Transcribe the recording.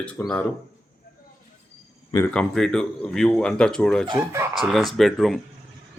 తెచ్చుకున్నారు. మీరు complete view అంతా చూడవచ్చు. Children's bedroom.